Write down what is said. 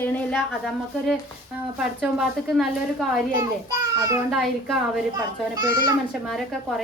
ചെയ്യണില്ല. അത് നമുക്കൊരു പഠിച്ചോൻ ഭാഗത്തേക്ക് നല്ലൊരു കാര്യമല്ലേ. അതുകൊണ്ടായിരിക്കാം അവർ പഠിച്ചോനെ പേടിയുള്ള മനുഷ്യന്മാരൊക്കെ കുറേ.